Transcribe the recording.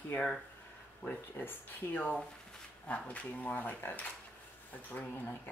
Here, which is teal. That would be more like a green, I